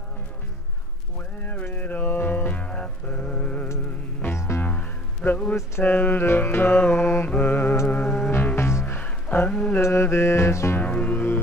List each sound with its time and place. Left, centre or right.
1.4 s music: left
4.3 s music: left
4.6 s music: left
5.9 s mantra: left
7.9 s music: left
8.5 s music: left
9.5 s mantra: left
9.8 s music: left
10.8 s music: centre